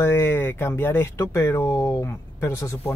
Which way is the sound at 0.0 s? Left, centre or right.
Left.